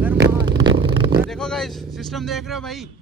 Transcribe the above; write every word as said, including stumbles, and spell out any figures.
देखो guys system देख रहे हो भाई।